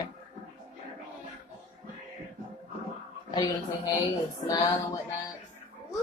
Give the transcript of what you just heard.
Are you going to say hey and smile and whatnot?